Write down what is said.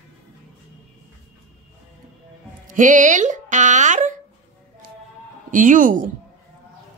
Hail are you.